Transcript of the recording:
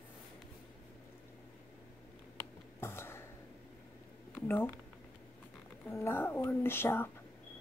No, not one to shop.